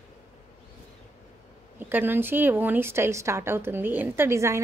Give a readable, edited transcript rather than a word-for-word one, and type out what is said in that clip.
ఇక్కడ నుంచి ఓనీ style start అవుతుంది. ఎంత డిజైన్.